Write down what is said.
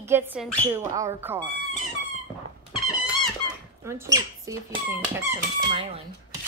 Gets into our car. I want you to see if you can catch him smiling.